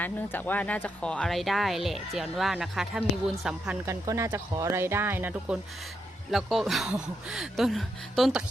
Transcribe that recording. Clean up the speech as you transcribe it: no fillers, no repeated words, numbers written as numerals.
เนื่องจากว่าน่าจะขออะไรได้แหละเจียนว่านะคะ ถ้ามีบุญสัมพันธ์กันก็น่าจะขออะไรได้นะทุกคน แล้วก็ ต้นตะ